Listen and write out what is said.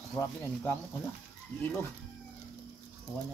Grabe na ni kamot hala. Iilog. Wala.